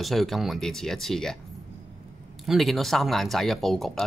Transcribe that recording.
需要更換電池一次嘅。咁你見到三眼仔嘅佈局啦。